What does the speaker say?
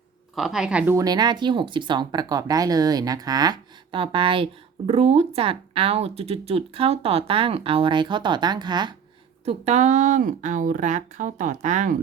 ขออภัยค่ะดูในหน้าที่ 62 ประกอบได้เลยนะคะ ต่อไปรู้จักเอาจุดๆเข้าต่อตั้ง เอาอะไรเข้าต่อตั้งคะ ถูกต้องเอารักเข้าต่อตั้ง